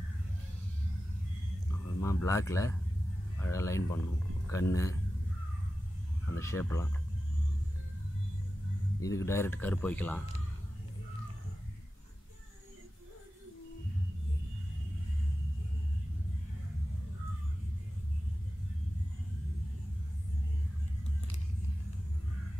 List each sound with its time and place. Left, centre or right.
2.0 s speech: centre
6.4 s speech: centre
9.0 s speech: centre